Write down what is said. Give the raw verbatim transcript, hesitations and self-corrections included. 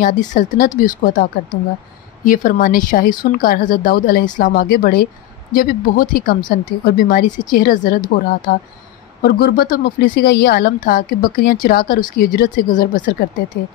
आधी सल्तनत भी उसको अता कर दूँगा। ये फरमान शाही सुनकर हज़रत दाऊद अलैहिस्सलाम आगे बढ़े, जब भी बहुत ही कमसन थे और बीमारी से चेहरा ज़रद हो रहा था और गुर्बत और मुफलिसी का ये आलम था कि बकरियां चरा कर उसकी उजरत से गुज़र बसर करते थे।